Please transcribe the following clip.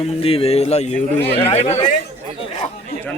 8700.